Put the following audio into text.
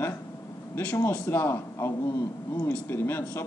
Né? Deixa eu mostrar um experimento só.